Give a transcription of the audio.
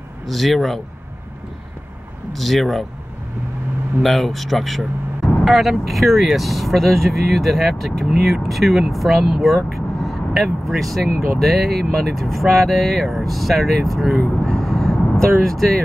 Zero. Zero. No structure. All right, I'm curious for those of you that have to commute to and from work every single day, Monday through Friday or Saturday through Thursday.